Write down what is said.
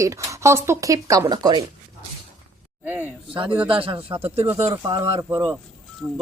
হস্তক্ষেপ কামনা করেন। স্বাধীনতা 77 বছর পার হওয়ার পরও।